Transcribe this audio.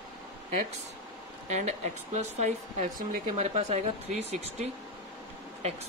X and x plus 5, LCM लेके हमारे पास आएगा 360 x।